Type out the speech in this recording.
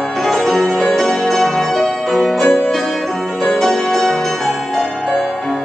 (no speech)